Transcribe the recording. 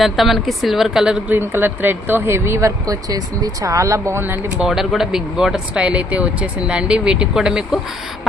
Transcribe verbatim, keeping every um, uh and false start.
ఇదంతా మనకి silver colour, green colour thread తో హెవీ వర్క్ వచ్చేసింది. చాలా బాగుందండి. బార్డర్ కూడా big border style అయితే వచ్చేసిందండి. వీటికి కూడా మీకు.